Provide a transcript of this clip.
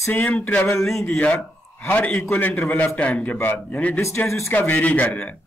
Same travel नहीं किया हर equal interval of time के बाद, यानी डिस्टेंस उसका वेरी कर रहा है।